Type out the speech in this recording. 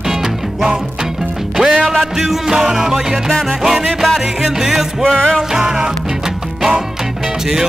Walk. Well, I do more for you than anybody in this world. Shut up. Walk. Tell